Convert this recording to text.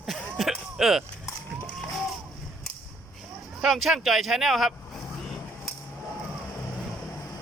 เออ ช่องช่างจอย Channel ครับ